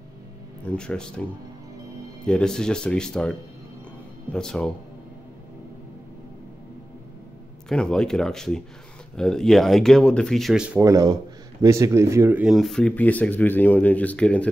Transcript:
Interesting. Yeah, this is just a restart. That's all. Kind of like it actually. Yeah, I get what the feature is for now. Basically, if you're in FreePSXBoot and you want to just get into